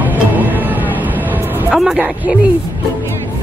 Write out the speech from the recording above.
Oh my God, Kenny.